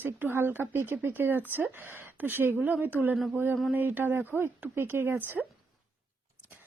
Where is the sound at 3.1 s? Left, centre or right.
Centre.